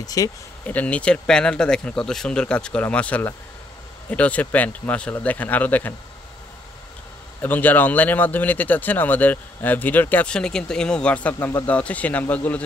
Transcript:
দিচ্ছি। এটা নিচের প্যানেলটা দেখেন কত সুন্দর কাজ করা, মাশাআল্লাহ। এটা হচ্ছে প্যান্ট, মাশাআল্লাহ। দেখেন, আরও দেখেন। এবং যারা অনলাইনের মাধ্যমে নিতে চাচ্ছেন, আমাদের ভিডিওর ক্যাপশনে কিন্তু imo WhatsApp number দেওয়া আছে, সেই নাম্বারগুলোতে।